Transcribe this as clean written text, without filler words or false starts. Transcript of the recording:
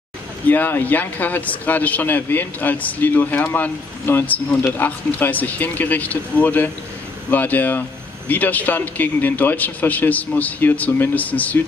Ja, Janka hat es gerade schon erwähnt, als Lilo Herrmann 1938 hingerichtet wurde, war der Widerstand gegen den deutschen Faschismus hier zumindest in